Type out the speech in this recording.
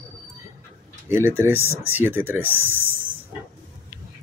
L373.